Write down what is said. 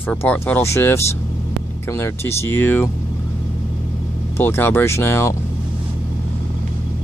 For part throttle shifts, come there to TCU, pull the calibration out.